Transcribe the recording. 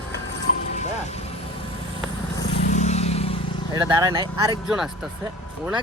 এটা দাঁড়ায় নাই, আরেকজন আসতেছে। ওনাকে।